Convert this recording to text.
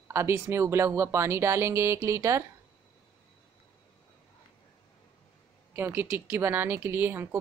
अब इसमें उबला हुआ पानी डालेंगे 1 लीटर, क्योंकि टिक्की बनाने के लिए हमको